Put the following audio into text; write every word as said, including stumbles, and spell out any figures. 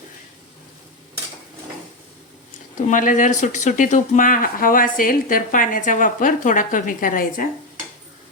तुम्हाला जर सुटसुटीत उपमा हवा असेल तर पाण्याचा वापर थोडा कमी करायचा.